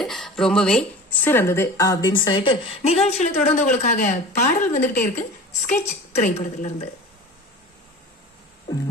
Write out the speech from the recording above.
ரொம்பவே சிறந்தது அப்படின்னு சொல்லிட்டு நிகழ்ச்சியில தொடர்ந்து உங்களுக்காக பாடல் வந்துகிட்டே இருக்கு, ஸ்கெட்ச் திரைப்படத்திலிருந்து.